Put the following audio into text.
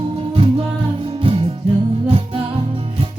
ว่างเมื่อเธอหลับตา